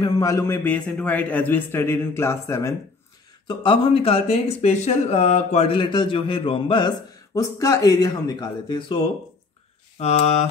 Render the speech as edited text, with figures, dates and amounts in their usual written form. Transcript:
हमें मालूम है base into height as we studied in class 7। तो अब हम निकालते हैं कि स्पेशल क्वाड्रिलेटरल जो है रोम्बस, उसका एरिया हम निकाल लेते हैं। सो।